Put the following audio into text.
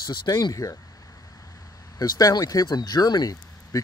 Sustained here. His family came from Germany.